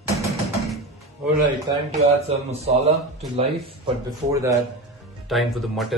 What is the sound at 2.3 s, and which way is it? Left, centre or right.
Speech, centre.